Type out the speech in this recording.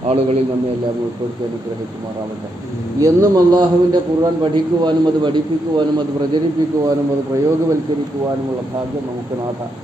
ആളുകളിൽ നമ്മെല്ലാം ഉൾപ്പെടുത്തി അനുഗ്രഹിക്കുമാറാവട്ടെ. എന്നും അള്ളാഹുവിന്റെ ഖുർആൻ പഠിക്കുവാനും അത് പഠിപ്പിക്കുവാനും അത് പ്രചരിപ്പിക്കുവാനും അത് പ്രയോഗവൽക്കരിക്കുവാനുമുള്ള ഭാഗ്യം നമുക്ക് നാഥ.